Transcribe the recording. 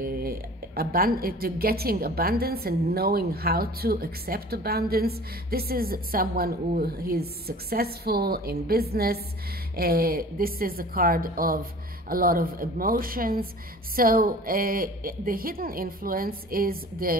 Getting abundance and knowing how to accept abundance. This is someone who is successful in business. This is a card of a lot of emotions. So the hidden influence is the